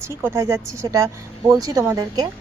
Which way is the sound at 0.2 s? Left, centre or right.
Centre.